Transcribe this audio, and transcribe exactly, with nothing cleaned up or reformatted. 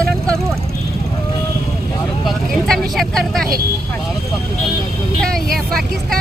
आंदोलन करून यांचा निषेध करत आहे. तर या पाकिस्तान.